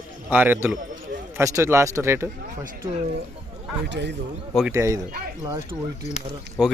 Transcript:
ఆరు ఎద్దులు. First last rate? First 1.5. 1.5. Last 1.5.